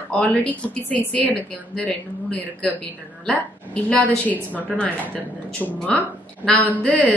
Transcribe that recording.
Already குட்டி சைஸே எனக்கு வந்து 2-3 இருக்கு அப்படின்றனால இல்லாத ஷேட்ஸ் மட்டும் நான் எடுத்திருந்தேன். சும்மா நான் வந்து.